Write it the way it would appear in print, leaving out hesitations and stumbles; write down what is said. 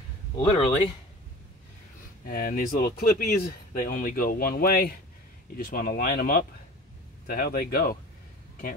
Literally. And these little clippies, they only go one way. You just want to line them up to how they go. Can't